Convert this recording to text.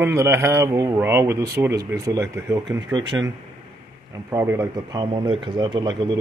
Problem that I have overall with this sword is basically like the hilt construction and probably like the pommel on it, because I feel like a little